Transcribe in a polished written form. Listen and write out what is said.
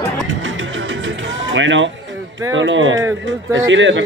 Bueno, solo decirles.